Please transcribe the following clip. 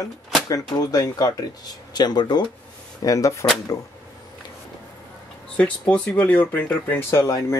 You can close the ink cartridge chamber door and the front door. So it's possible your printer prints alignment.